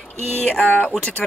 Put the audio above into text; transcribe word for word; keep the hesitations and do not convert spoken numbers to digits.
I a, u četvrtak.